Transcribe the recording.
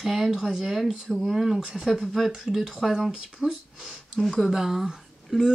Troisième, seconde, donc ça fait à peu près plus de 3 ans qu'il pousse. Donc ben le